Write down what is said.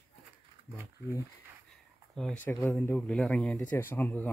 ബാക്കി കാഴ്ചകൾ ഇതിന്റെ ഉള്ളിലിറങ്ങിയതിന്റെ ശേഷം നമുക്ക് കാണാം.